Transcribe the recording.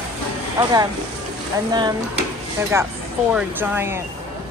Okay, and then they've got four giant